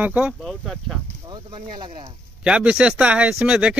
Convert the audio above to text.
को? बहुत अच्छा, बहुत बढ़िया लग रहा है। क्या विशेषता है इसमें? देखें।